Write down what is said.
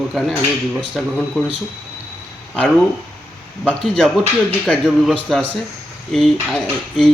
কাৰণে আমি ব্যৱস্থা গ্ৰহণ কৰিছোঁ আৰু বাকী যাৱতীয় যি কাৰ্য ব্যৱস্থা আছে এই।